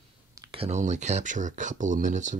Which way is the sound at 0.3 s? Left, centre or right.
Centre.